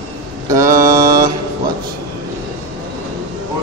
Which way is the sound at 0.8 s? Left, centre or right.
Centre.